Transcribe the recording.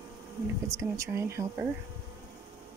I wonder if it's going to try and help her.